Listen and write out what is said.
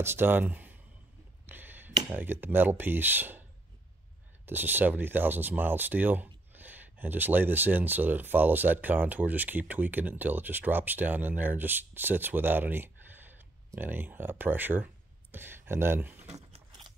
That's done. I get the metal piece. This is 70 thousandths mild steel, and just lay this in so that it follows that contour. Just keep tweaking it until it just drops down in there and just sits without any pressure. And then